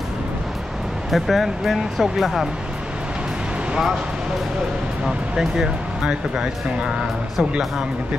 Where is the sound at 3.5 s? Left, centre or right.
Centre.